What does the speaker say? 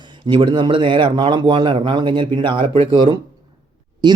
ഇനി ഇവിടുന്ന് നമ്മൾ നേരെ എറണാകുളം പോകാനുള്ള, എറണാകുളം കഴിഞ്ഞാൽ പിന്നീട് ആലപ്പുഴ കയറും. ഈ